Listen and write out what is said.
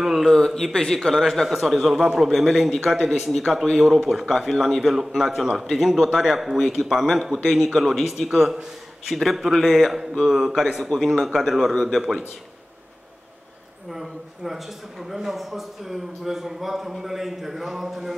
IPJ Călărași, dacă s-au rezolvat problemele indicate de sindicatul Europol, ca fiind la nivel național, privind dotarea cu echipament, cu tehnică, logistică și drepturile care se cuvin cadrelor de poliție. În aceste probleme au fost rezolvate unele integral, altele.